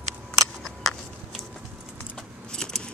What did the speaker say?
(no speech)